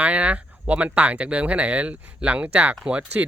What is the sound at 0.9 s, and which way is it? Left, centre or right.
Speech, centre.